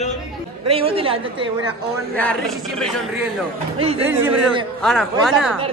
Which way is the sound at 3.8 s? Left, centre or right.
Right.